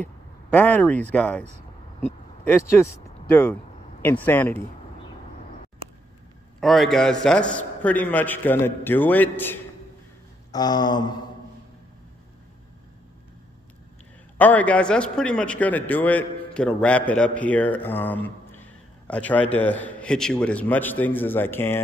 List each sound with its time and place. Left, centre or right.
0.0 s a sound: centre
1.1 s a man's voice: centre
6.6 s a man's voice: centre
14.4 s a man's voice: centre